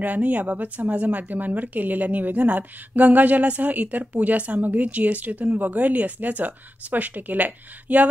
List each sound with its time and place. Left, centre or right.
0.0 s speech: right